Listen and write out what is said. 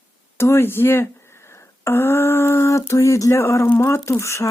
То є для аромату в.